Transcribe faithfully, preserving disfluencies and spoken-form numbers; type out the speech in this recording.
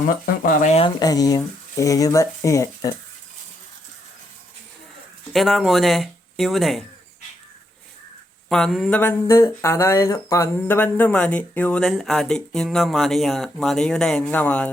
നമുക്ക് പറയാൻ കഴിയും എഴുപത്തിയെട്ട്. എടാ മോനെ, ഇവിടെ പന്ത്രണ്ട്, അതായത് പന്ത്രണ്ട് മണിക്കൂറിൽ അടിക്കുന്ന മണിയാ മണിയുടെ എണ്ണമാണ്.